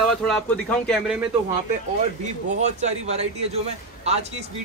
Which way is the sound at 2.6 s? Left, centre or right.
Right.